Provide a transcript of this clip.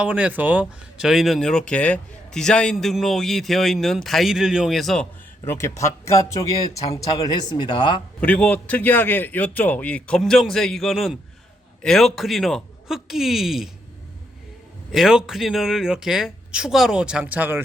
차원에서 저희는 이렇게 디자인 등록이 되어 있는 다이를 이용해서 이렇게 바깥쪽에 장착을 했습니다. 그리고 특이하게 이쪽 이 검정색 이거는 에어클리너, 흡기 에어클리너를 이렇게 추가로 장착을.